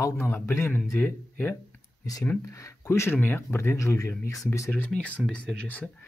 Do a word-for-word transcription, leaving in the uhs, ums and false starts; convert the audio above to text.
Алдын ала білемін де, иә, не істеймін? Көшірмей ақ бірден жойып жіберемін. X-тің бес дәрежесі мен x-тің бес дәрежесі.